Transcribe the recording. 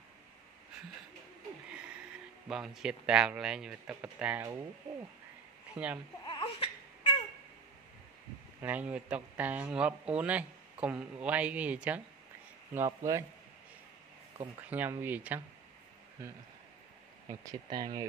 បងជាតិតាមលែងមួយតុក្កតាអូខ្ញុំលែងមួយតុក្កតាងាប់អូនហើយកុំវាយវាអញ្ចឹងងាប់វើយកុំខ្ញុំវាអញ្ចឹងបងជាតិតាងើ។